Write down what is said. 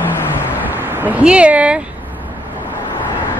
We're here.